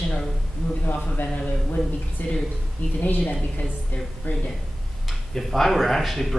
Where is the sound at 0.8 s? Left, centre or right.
Left.